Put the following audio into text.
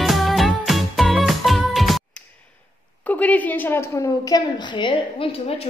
Coucou les filles، ان شاء الله تكونوا كامل بخير وأنتم.